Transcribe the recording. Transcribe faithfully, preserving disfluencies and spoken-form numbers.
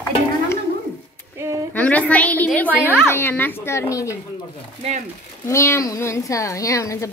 हाम्रो साइली मिस हुनुहुन्छ यहाँ, मास्टर निधि म्याम। म्याम हुनुहुन्छ यहाँ हुनुहुन्छ।